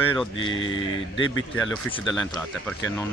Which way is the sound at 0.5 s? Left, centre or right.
Left.